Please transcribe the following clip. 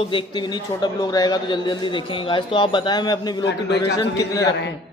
देखते भी नहीं, छोटा ब्लॉग रहेगा तो जल्दी जल्दी देखेंगे गाइस। तो आप बताएं मैं अपने ब्लॉग की ड्यूरेशन कितने रखूं।